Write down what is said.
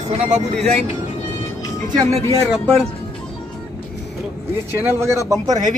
सोना बाबू डिजाइन, पीछे हमने दिया है रबड़, ये चैनल वगैरह बम्पर हैवी।